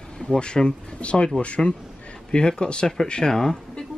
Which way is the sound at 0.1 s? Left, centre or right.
Centre.